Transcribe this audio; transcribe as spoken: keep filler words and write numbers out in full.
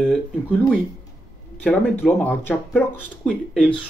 In cui lui chiaramente lo omaggia, però questo qui è il suo.